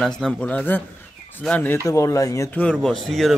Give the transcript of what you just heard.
Bo'ladi. Sizlarni e'tiborlaringga to'rt bosh sigiri.